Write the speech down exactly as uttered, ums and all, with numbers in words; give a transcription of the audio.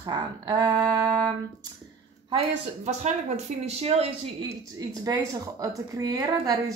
Gaan. Uh, hij is waarschijnlijk met financieel is hij iets, iets bezig te creëren. Daar is